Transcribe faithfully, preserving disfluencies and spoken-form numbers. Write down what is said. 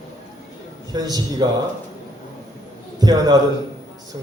현식이가 태어나던.